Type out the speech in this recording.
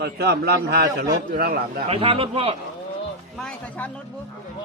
ชอบลำทาสลบอยู่ข้างหลังได้ ไปทานรถพ่อ ไม่แต่ชาร์จโน้ตบุ๊ก